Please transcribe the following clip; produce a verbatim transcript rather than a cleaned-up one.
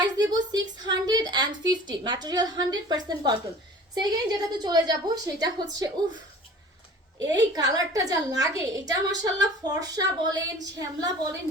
Price দিব six hundred and fifty, material hundred percent cotton. Second যেটাতে চলে যাব সেটা হচ্ছে, উফ, এই কালারটা যা লাগে, এটা মাশাল্লাহ ফর্সা বলেন, শ্যামলা বলেন।